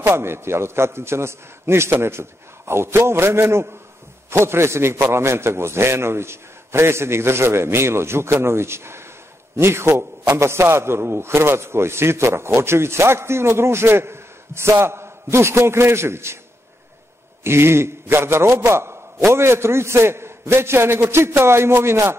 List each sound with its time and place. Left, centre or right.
0.1 s a man's voice: right
17.4 s a man's voice: right